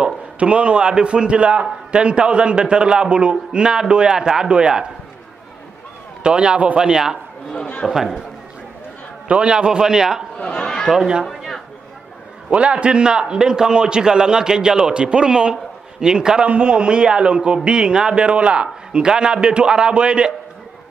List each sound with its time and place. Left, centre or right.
0.0 s a man's voice: right
6.2 s a man's voice: centre
7.5 s speech: centre
7.9 s a man's voice: centre
9.3 s a man's voice: centre
12.4 s a man's voice: right